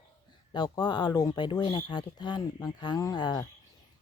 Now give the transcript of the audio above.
เราก็เอาลงไปด้วยนะคะ ทุกท่านบางครั้ง